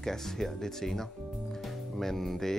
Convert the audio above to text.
Gas her lidt senere. Men det er